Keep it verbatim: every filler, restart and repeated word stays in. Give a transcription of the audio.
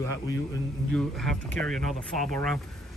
You, you, you have to carry another fob around.